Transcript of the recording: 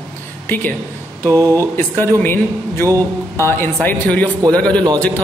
ठीक है, तो इसका जो मेन जो insight theory of Kohler का जो लॉजिक था।